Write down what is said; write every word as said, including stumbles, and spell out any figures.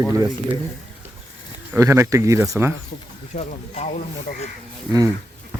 গির আছে দেখি। ওইখানে একটা গির আছে না? বিশাল পাগল মোটা খুব। হুম।